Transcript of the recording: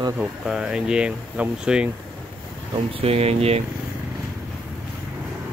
Nó thuộc An Giang, Long Xuyên, Long Xuyên, An Giang.